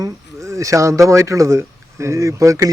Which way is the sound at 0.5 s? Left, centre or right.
Right.